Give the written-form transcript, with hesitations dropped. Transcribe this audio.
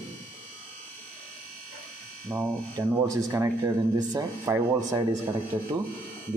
Now 10 volts is connected in this side, 5 volt side is connected to